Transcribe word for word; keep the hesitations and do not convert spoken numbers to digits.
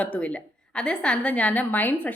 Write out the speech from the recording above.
ത്തുമില്ല. അതേ സ്ഥാനത്ത് ഞാൻ മൈൻഡ് ഫ്രഷ്.